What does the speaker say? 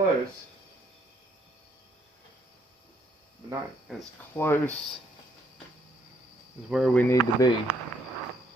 Close, but not as close as where we need to be.